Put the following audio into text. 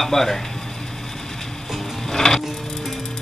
Butter.